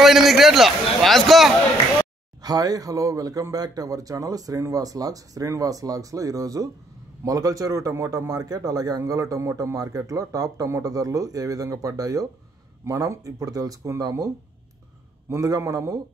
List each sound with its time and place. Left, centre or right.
0.0 s a man's voice: centre
2.4 s speech: right
8.3 s speech: right
15.4 s speech: right